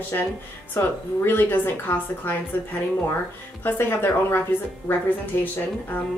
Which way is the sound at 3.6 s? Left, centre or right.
Left.